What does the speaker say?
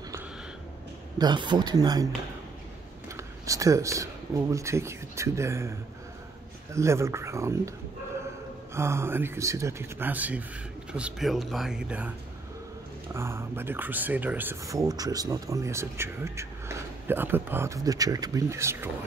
There are 49 stairs we will take you to the level ground, and you can see that it's massive. It was built by the Crusader as a fortress, not only as a church. The upper part of the church been destroyed.